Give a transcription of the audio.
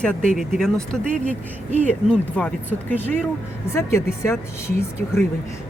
59,99 і 0,2% жиру за 56 гривень.